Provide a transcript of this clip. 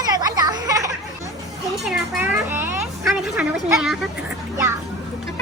말고 앉아. 재밌게 놀았고요. 네. 다음에 다시 안 오고 싶네요. 야.